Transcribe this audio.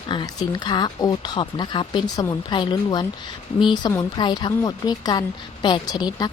สินค้าโอท็อปนะคะ เป็นสมุนไพรล้วนๆ มีสมุนไพรทั้งหมดด้วยกัน 8 ชนิดนะ